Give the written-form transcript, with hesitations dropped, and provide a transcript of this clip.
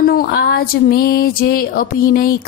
આજ મેં જે અભિનય.